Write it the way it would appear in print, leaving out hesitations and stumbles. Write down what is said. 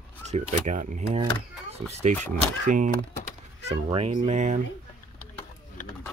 See what they got in here. Some Station 19, some Rain Man.